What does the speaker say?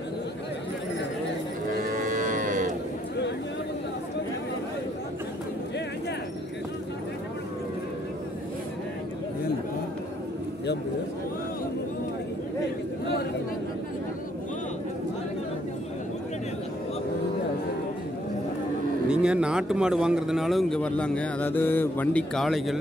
நீங்கள் நாட்டு மாடு வாங்குறதுனாலும் இங்கே வரலாங்க. அதாவது வண்டி காளைகள்.